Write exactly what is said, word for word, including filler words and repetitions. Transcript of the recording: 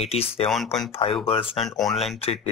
Eighty seven point five percent online.